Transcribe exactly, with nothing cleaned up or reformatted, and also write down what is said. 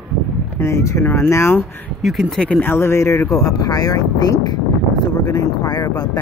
And then you turn around now. You can take an elevator to go up higher, I think. So we're gonna inquire about that.